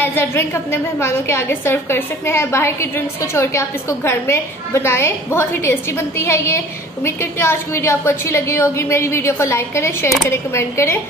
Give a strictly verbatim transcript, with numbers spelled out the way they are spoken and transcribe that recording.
As a drink अपने मेहमानों के आगे सर्व कर सकते हैं। बाहर की ड्रिंक्स को छोड़ के आप इसको घर में बनाएं, बहुत ही टेस्टी बनती है ये। उम्मीद करती हूँ आज की वीडियो आपको अच्छी लगी होगी। मेरी वीडियो को लाइक करें, शेयर करें, कमेंट करें।